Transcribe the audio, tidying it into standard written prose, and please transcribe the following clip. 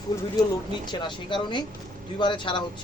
Full video load নিচ্ছে না, সেই কারণেই দুইবারে ছাড়া হচ্ছে।